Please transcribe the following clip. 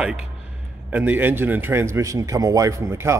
And the engine and transmission come away from the car.